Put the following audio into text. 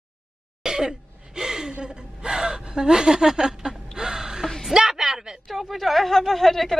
Snap out of it! Stop it, I have a headache and